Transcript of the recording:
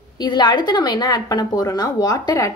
இதில் அடுத்து நம்ம என்ன ஆட் பண்ண போகிறோம்னா வாட்டர் ஆட்.